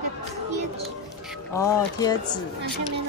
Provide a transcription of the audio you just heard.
贴纸。哦，贴纸。下面。